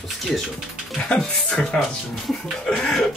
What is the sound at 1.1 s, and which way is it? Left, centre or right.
Speech, centre.